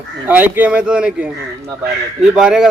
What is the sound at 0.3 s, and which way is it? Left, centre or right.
A man's voice, centre.